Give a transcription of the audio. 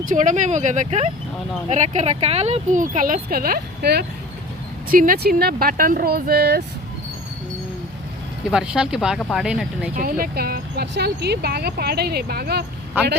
చూడమేమో కదక్క. అవునవును. రకరకాల కలర్స్ కదా, చిన్న చిన్న బటన్ రోజెస్. ఈ వర్షాలకి బాగా పాడైనట్టున్నాయి చెట్లు. అవునక్క, వర్షాలకి బాగా పాడైనాయి బాగా. అంత.